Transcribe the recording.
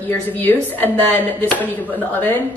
years of use. And then this one you can put in the oven.